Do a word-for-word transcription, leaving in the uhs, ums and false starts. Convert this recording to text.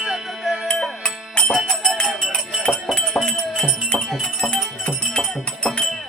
தந்தேனே.